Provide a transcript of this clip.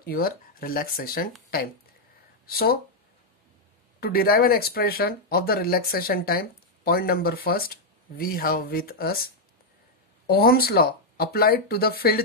Your relaxation time. So to derive an expression of the relaxation time, point number first, we have with us Ohm's law applied to the field.